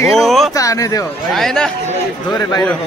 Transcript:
हो। हाने त्यो। होइन। थोरै बाहिर।